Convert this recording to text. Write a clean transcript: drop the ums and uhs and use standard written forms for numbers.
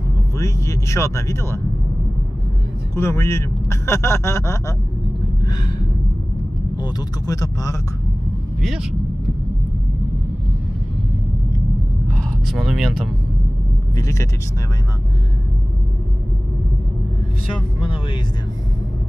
Еще одна видела? Нет. Куда мы едем? О, тут какой-то парк. Видишь? С монументом. Великая Отечественная война. Все, мы на выезде.